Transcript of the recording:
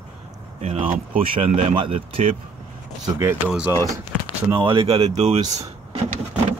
You know, pushing them at the tip to get those out. So now all you got to do is